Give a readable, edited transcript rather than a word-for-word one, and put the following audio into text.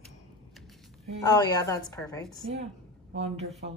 Oh yeah, that's perfect. Yeah, wonderful.